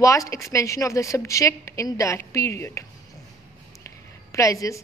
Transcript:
Vast expansion of the subject in that period. Prizes.